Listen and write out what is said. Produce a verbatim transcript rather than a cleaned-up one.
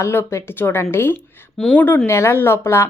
పెట్టి చూడండి. మూడు నెలల లోపల.